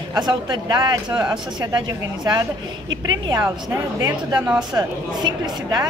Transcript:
As autoridades, a sociedade organizada e premiá-los, né? Dentro da nossa simplicidade.